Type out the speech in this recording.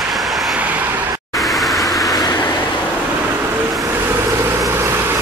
(no speech)